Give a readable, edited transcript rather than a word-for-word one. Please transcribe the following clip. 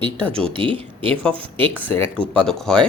এটা যদি F of এক্সের একটা উৎপাদক হয়।